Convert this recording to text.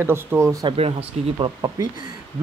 दोस्तों Siberian husky की puppy.